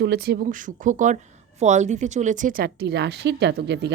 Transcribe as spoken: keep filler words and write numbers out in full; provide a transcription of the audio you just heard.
চলেছে এবং সুখকর ফল দিতে চলেছে চারটি রাশির জাতক জাতিকা।